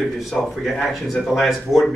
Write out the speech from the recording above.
Yourself for your actions at the last board